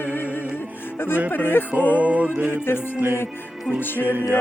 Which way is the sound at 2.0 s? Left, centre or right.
Right.